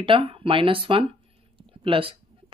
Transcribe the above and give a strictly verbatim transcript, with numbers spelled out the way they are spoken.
Theta minus one plus.